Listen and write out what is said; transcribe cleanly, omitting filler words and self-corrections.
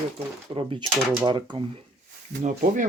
To robić korowarką. No powiem.